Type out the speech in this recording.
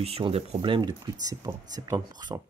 Des problèmes de plus de 70%.